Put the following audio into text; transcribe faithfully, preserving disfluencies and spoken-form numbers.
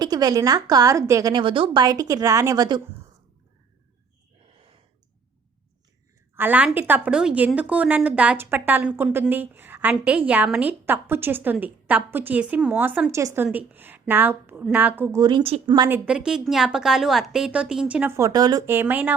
ఇంటికి వెళ్ళినా కారు దిగనివ్వదు, బయటికి రానివ్వదు. అలాంటి తప్పుడు ఎందుకు నన్ను దాచిపెట్టాలనుకుంటుంది అంటే యామిని తప్పు చేస్తుంది, తప్పు చేసి మోసం చేస్తుంది. నా నాకు గురించి మన ఇద్దరికీ జ్ఞాపకాలు, అత్తయ్యతో తీయించిన ఫోటోలు ఏమైనా.